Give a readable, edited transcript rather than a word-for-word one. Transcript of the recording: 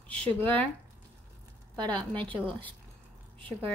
Sugar para medyo sugar.